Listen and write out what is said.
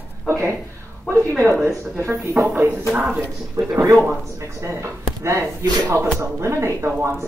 Okay, what if you made a list of different people, places, and objects, with the real ones mixed in? Then you could help us eliminate the ones.